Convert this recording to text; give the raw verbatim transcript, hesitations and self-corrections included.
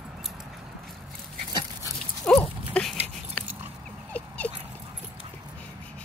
Oh.